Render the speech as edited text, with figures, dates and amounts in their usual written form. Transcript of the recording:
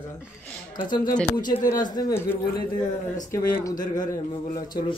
कसम से हम पूछे थे रास्ते में, फिर बोले थे इसके भैया उधर घर है, मैं बोला चलो।